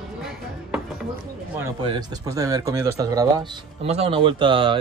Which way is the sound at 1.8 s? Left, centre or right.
Centre.